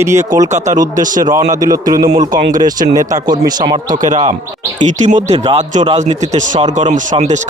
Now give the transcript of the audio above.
বেরিয়ে কলকাতার উদ্দেশ্যে রওনা দিল তৃণমূল কংগ্রেসের নেতাকর্মী সমর্থকেরা। ইতিমধ্যে রাজ্য রাজনীতিতে সরগরম সন্দেশ।